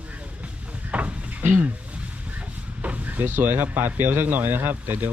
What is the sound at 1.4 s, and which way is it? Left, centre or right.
Speech, right.